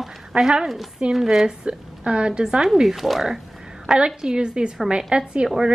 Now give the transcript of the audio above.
I haven't seen this design before. I like to use these for my Etsy orders.